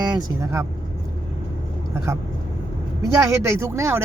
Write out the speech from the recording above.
จั่งซี้นะครับ วิญญาเฮ็ดได้ทุกแนว